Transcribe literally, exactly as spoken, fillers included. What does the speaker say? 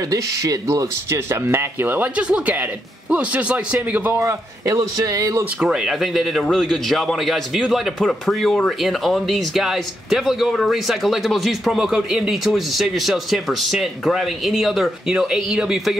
This shit looks just immaculate. Like, just look at it. It looks just like Sammy Guevara. It looks, it looks great. I think they did a really good job on it, guys. If you'd like to put a pre-order in on these guys, definitely go over to Ringside Collectibles. Use promo code M D Toys to save yourselves ten percent. Grabbing any other, you know, A E W figure.